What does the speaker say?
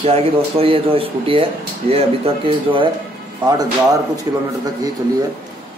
क्या है कि दोस्तों ये जो स्कूटी है ये अभी तक जो है 8000 कुछ किलोमीटर तक ही चली है।